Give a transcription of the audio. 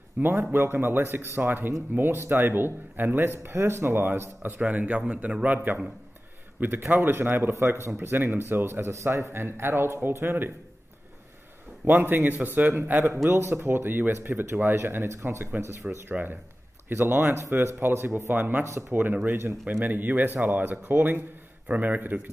Might welcome a less exciting, more stable and less personalised Australian government than a Rudd government, with the coalition able to focus on presenting themselves as a safe and adult alternative. One thing is for certain, Abbott will support the US pivot to Asia and its consequences for Australia. His alliance first policy will find much support in a region where many US allies are calling for America to